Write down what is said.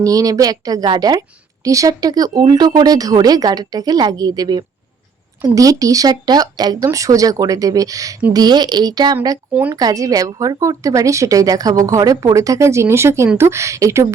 নিয়ে নেবে একটা গার্ডার, টি শার্টটাকে উল্টো করে ধরে গার্ডারটাকে লাগিয়ে দেবে, দিয়ে টি শার্টটা একদম সোজা করে দেবে। দিয়ে এইটা আমরা কোন কাজে ব্যবহার করতে পারি সেটাই দেখাবো। ঘরে পড়ে থাকা জিনিসও কিন্তু একটু।